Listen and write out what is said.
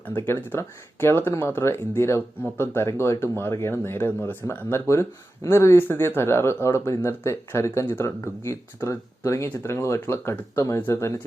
എന്തൊക്കെയാണ് ചിത്രം കേരളത്തിന് മാത്രമല്ല ഇന്ത്യയിലെ മൊത്തം തരംഗമായിട്ട് മാറുകയാണ് നേരെ എന്ന് പറയുന്ന സിനിമ. എന്നാൽ പോലും ഇന്ന് റിലീസിനെത്തിയ തരാറ്, അതോടൊപ്പം ഇന്നലത്തെ ഷാരൂഖ് ഖാൻ ചിത്രം ഡുങ്കി ചിത്രം തുടങ്ങിയ ചിത്രങ്ങളുമായിട്ടുള്ള കടുത്ത മത്സരം തന്നെ.